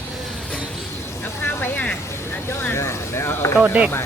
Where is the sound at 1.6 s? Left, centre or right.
Left.